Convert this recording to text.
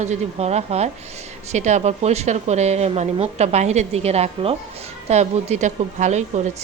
যদি ভরা হয় সেটা আবার পরিষ্কার করে মানে মুখটা বাহিরের দিকে রাখলো। তা বুদ্ধিটা খুব ভালোই করেছে।